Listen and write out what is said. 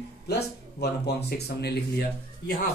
Plus 1/6 हमने लिख लिया। यहाँ।